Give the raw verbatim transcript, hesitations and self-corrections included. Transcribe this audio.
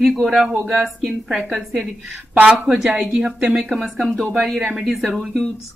गोरा होगा, skin freckle से पाक हो जाएगी। हफ्ते में कम से कम दो बार ये रेमेडी ज़रूर यूज।